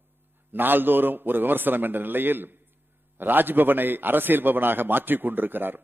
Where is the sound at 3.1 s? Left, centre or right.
Right.